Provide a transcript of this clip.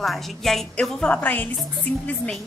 E aí eu vou falar pra eles simplesmente.